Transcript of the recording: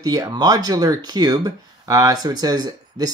The modular cube. So it says this